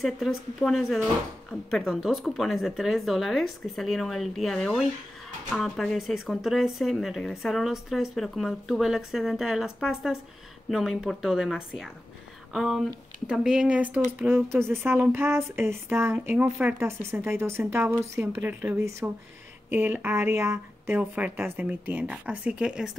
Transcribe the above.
Tres cupones de dos, perdón, dos cupones de $3 que salieron el día de hoy. Pagué 6.13, me regresaron los tres, pero como tuve el excedente de las pastas, no me importó demasiado. También estos productos de Salonpas están en oferta 62 centavos. Siempre reviso el área de ofertas de mi tienda. Así que esto.